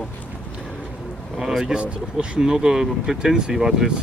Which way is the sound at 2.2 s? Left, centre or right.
Right.